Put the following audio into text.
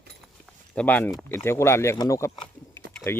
ถ้าบ้านแถวโคราชเรียกมนุษย์ครับแถว